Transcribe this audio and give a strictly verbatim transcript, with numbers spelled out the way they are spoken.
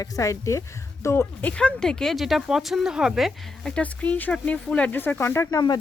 এক সাইড দিয়ে। তো এখান থেকে যেটা পছন্দ হবে, একটা স্ক্রিনশট নিয়ে ফুল অ্যাড্রেস আর কন্ট্যাক্ট নাম্বার।